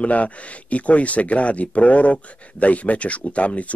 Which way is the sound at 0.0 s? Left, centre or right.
Left.